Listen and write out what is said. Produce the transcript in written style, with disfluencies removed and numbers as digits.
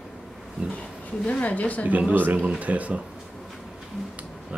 Shouldn't, right? Just a You can do a random test.